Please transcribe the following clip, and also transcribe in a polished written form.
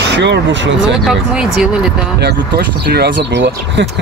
Еще будешь натягивать. Ну, так мы и делали, да. Я говорю, точно 3 раза было.